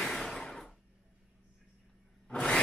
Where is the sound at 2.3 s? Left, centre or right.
Centre.